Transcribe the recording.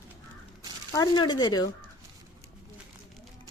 ഒരെണ്ണോടി തരുമോ?